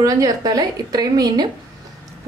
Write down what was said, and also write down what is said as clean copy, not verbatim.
മുഴുവൻ ചേർത്താൽ ഇത്രയും മീനിന്.